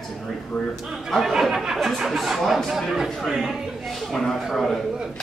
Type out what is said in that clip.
A great career. I've got just the slightest bit of a tremor when I try to.